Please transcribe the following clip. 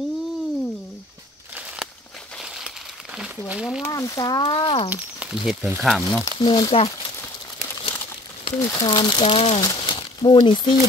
นี่ สวยๆ งามๆ จ้า เป็นเห็ดเผิ้งคามเนาะ แม่นจ้ะ เผิ้งคามจ้า หมู่นี่สี่